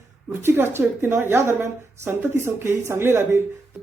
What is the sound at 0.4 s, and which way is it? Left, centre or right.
A woman's voice, right.